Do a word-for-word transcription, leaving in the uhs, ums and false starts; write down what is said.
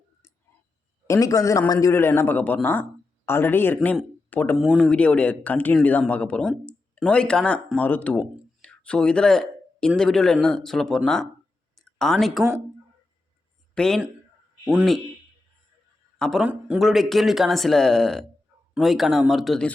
இன்றைக்கி வந்து நம்ம இந்த வீடியோவில் என்ன பார்க்க போகிறோம்னா, ஆல்ரெடி ஏற்கனவே போட்ட மூணு வீடியோவுடைய கண்டினியூட்டி தான் பார்க்க போகிறோம், நோய்க்கான மருத்துவம். ஸோ இதில் இந்த வீடியோவில் என்ன சொல்ல போகிறோன்னா, ஆணைக்கும் பேன் உண்ணி, அப்புறம் உங்களுடைய கேள்விக்கான சில நோய்க்கான மருத்துவத்தையும்.